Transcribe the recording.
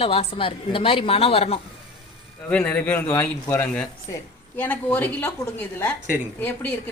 வாசமாக இருக்குது. இந்த மாதிரி மனம் வரணும். நிறைய பேர் வந்து வாங்கிட்டு போகிறாங்க. சரி, எனக்கு 1 கிலோ கொடுங்க. இதில் சரிங்க. எப்படி இருக்கு?